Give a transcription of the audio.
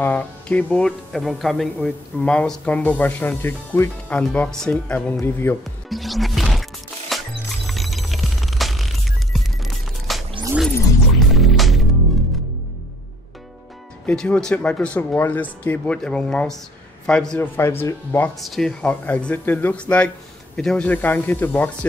Keyboard এবং coming with mouse combo ভার্সনটি quick unboxing এবং review. এটি হচ্ছে Microsoft wireless keyboard এবং mouse 5050 বক্সটি how exactly looks like. এটা হচ্ছে কাঙ্ক্ষিত বক্সটি।